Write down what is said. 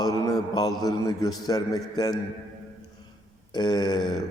Bağrını, baldırını göstermekten.